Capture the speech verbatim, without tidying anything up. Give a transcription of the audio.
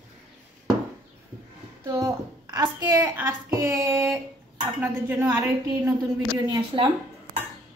তো আজকে আজকে আপনাদের জন্য আরও একটি নতুন ভিডিও নিয়ে আসলাম।